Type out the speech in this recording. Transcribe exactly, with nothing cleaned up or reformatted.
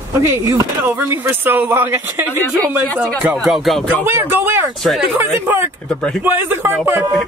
Okay, you've been over me for so long, I can't control Okay, okay, she has to myself. go. Go, go, go, go. Go where? Go where? Straight. The car's in park. Hit the brake. Why is the car in park?